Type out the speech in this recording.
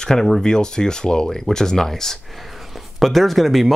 Just kind of reveals to you slowly, which is nice. But there's going to be